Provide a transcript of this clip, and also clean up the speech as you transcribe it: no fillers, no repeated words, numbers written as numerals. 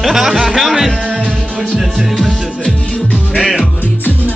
It's coming. What should I say? What should I say? Damn.